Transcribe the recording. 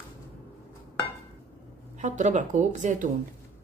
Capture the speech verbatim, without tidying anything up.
بحط ربع كوب زيتون.